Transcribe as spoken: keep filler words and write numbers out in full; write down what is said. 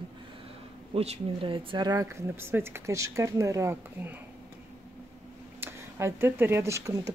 Очень мне нравится. Раковина. Посмотрите, какая шикарная раковина. А вот это рядышком, это.